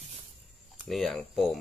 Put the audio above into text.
Ini yang pom.